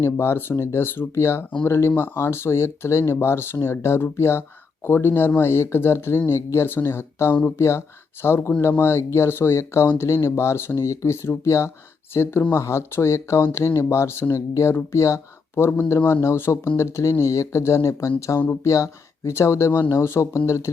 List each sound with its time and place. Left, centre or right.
0.0 s speech: left